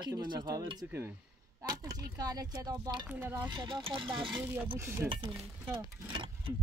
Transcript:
من نخوابت چه کنه؟ وقتی که این کاله چدا باکون را شدا خود مجبور یا بوچی برسونی. خب.